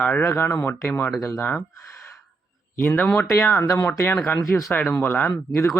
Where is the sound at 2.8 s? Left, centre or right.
Centre.